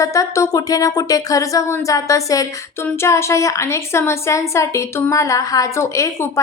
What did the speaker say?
सतत तो कुठे ना कुठे खर्च होऊन जात असेल, तुमच्या अशा ह्या अनेक समस्यांसाठी तुम्हाला हा जो एक उपाय.